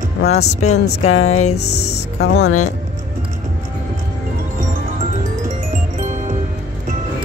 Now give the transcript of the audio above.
Last spins, guys. Calling it.